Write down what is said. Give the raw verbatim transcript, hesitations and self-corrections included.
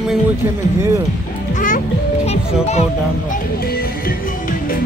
I mean, we came in here. Uh-huh. So go down there.